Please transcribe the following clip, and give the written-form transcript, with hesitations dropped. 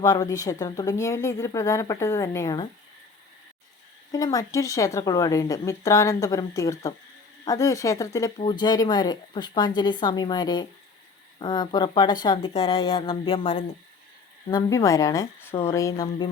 പാർവതി ക്ഷേത്രം തുടങ്ങിയവയെല്ലാം ഇതിൽ പ്രധാനപ്പെട്ടത് തന്നെയാണ്. പിന്നെ മറ്റൊരു ക്ഷേത്രക്കുളം അവിടെയുണ്ട്, മിത്രാനന്തപുരം തീർത്ഥം. അത് ക്ഷേത്രത്തിലെ പൂജാരിമാർ, പുഷ്പാഞ്ജലി സ്വാമിമാർ, പുറപ്പാട ശാന്തിക്കാരായ നമ്പിമാരാണ്, സോറി.